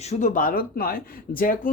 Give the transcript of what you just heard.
শুধু ভারত নয়, যে কোনো।